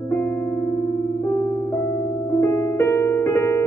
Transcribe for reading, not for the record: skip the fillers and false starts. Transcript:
(no speech)